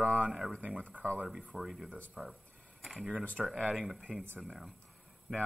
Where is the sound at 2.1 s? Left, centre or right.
Centre.